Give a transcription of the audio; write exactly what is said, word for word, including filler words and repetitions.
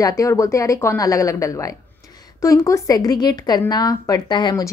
जाते हैं और बोलते हैं अरे कौन अलग अलग डलवाए, तो इनको सेग्रीगेट करना पड़ता है मुझे।